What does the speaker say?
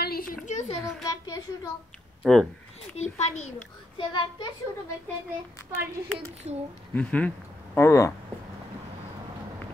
Pollice in giù se non vi è piaciuto il panino. Se vi è piaciuto mettete pollice in su. Allora.